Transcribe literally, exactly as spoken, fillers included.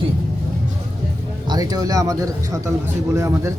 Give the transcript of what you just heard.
আর এটা হলো আমাদের সাঁওতাল ভাষায় বলে আমাদের।